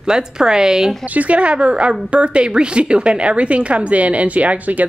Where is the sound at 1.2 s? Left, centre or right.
Right.